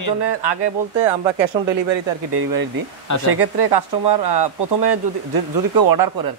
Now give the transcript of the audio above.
জন্য আগে বলতে আমরা ক্যাশ অন ডেলিভারিতে আর কি ডেলিভারি দিই। সেক্ষেত্রে কাস্টমার প্রথমে যদি কেউ অর্ডার করে।